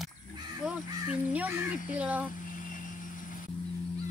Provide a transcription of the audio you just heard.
ഓ, പിന്നെ ഒന്നും കിട്ടിയില്ലടാ.